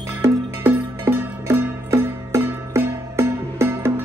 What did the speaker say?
(no speech)